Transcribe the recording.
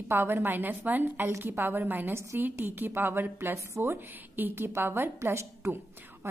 Power -1, L की power -3, T की power +4, E की पावर +2। और